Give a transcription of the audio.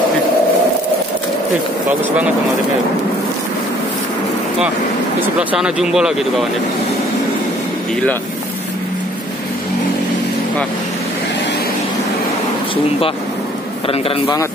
Bagus banget tuh motifnya. Wah, di sebelah sana jumbo lagi tuh kawan ya. Gila. Wah, sumpah keren-keren banget.